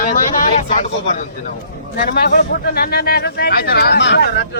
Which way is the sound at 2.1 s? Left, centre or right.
Left.